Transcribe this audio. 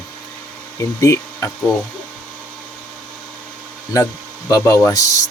Hindi ako nagbabawas.